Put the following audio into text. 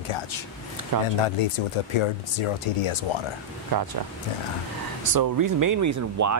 Catch. Gotcha. And that leaves you with a pure 0 TDS water. Gotcha. Yeah. So main reason why